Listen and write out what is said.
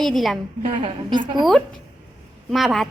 দিলাম বিস্কুট, মা ভাত।